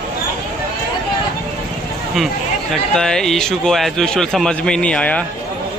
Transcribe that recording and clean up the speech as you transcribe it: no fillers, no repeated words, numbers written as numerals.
लगता है ईशू को एज यूजुअल समझ में ही नहीं आया।